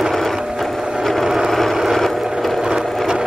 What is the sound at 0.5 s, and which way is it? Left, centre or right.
Wood, centre.